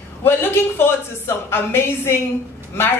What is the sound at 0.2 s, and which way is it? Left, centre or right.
Speech, left.